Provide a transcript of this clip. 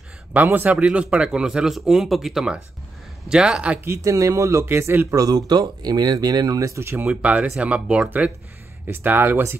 Vamos a abrirlos para conocerlos un poquito más. Ya aquí tenemos lo que es el producto y miren, viene en un estuche muy padre, se llama Bortret. Está algo así.